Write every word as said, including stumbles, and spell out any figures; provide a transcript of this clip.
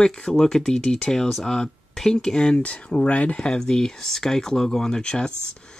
Quick look at the details. Uh, pink and red have the Skike logo on their chests.